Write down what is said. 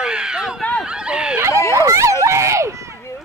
Go, go!